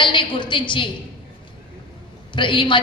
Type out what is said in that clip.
గుర్తించి ఈ మధ్య.